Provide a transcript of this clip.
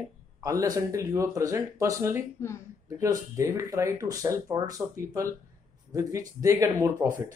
Unless until you are present personally, because they will try to sell products of people with which they get more profit.